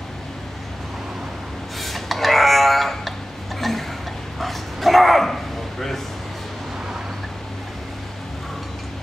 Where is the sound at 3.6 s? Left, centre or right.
Centre.